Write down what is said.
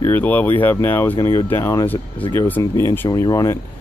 The level you have now is going to go down as it goes into the engine when you run it.